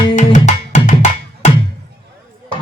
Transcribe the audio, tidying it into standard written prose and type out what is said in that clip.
(no speech)